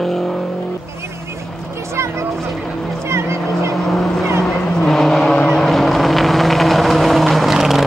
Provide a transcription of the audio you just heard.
Que sea el 27, que sea el 27, que sea el 27.